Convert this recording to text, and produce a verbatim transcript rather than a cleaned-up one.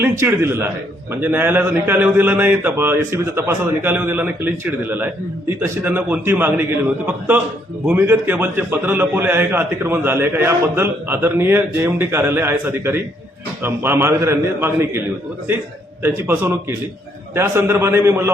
Clean chit दिलेला आहे. म्हणजे न्यायालयाचा निकाल येऊ दिला नाही, तपा एसीबीचा तपासाचा निकाल येऊ दिला नाही, क्लीन चिट दिलेला आहे. ती तशी त्यांना कोणतीही मागणी केली नव्हती. फक्त भूमिगत केबलचे पत्र लपवले आहे का, अतिक्रमण झाले आहे का, याबद्दल आदरणीय जेएमडी कार्यालय, I S अधिकारी अ, महा- महावितरण यांनी मागणी केली होती. ते त्यांची फसवणूक केली. त्या संदर्भाने मी म्हणलं.